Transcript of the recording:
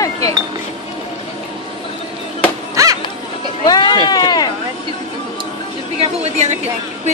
Okay. Ah! Okay. What? Just be careful with the other kids.